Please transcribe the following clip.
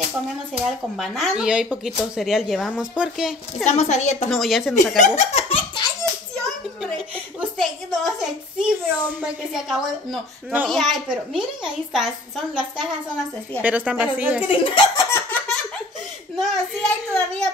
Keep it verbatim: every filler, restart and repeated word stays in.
Comemos cereal con banano. Y hoy poquito cereal llevamos porque estamos a dieta. No, ya se nos acabó. ¡Cállese, hombre! Usted no se exhibe, hombre, que se acabó. No, todavía hay, pero miren, ahí está. Son las cajas, son las vacías. Pero están vacías. No, no, sí hay todavía.